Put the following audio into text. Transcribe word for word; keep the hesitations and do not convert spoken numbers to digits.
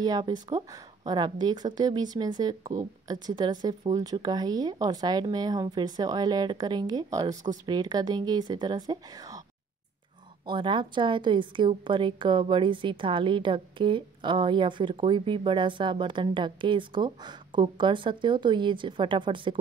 आप इसको। और आप देख सकते हो बीच में से खूब अच्छी तरह से फूल चुका है ये। और साइड में हम फिर से ऑयल ऐड करेंगे और उसको स्प्रेड कर देंगे इसी तरह से। और आप चाहे तो इसके ऊपर एक बड़ी सी थाली ढक के या फिर कोई भी बड़ा सा बर्तन ढक के इसको कुक कर सकते हो। तो ये फटाफट से।